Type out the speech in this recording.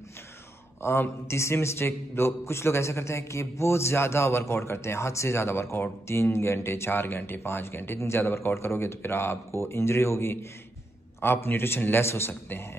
तीसरी मिस्टेक, कुछ लोग ऐसा करते हैं कि बहुत ज़्यादा वर्कआउट करते हैं, हद से ज़्यादा वर्कआउट, 3 घंटे, 4 घंटे, 5 घंटे, इतनी ज़्यादा वर्कआउट करोगे तो फिर आपको इंजरी होगी, आप न्यूट्रिशन लेस हो सकते हैं।